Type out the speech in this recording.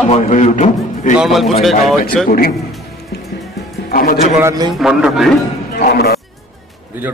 হয়ে উঠুক, নর্মাল ফুচকাই খাওয়া হচ্ছে, আমাদের করার নেই। মণ্ডপে আমরা। ভিডিও।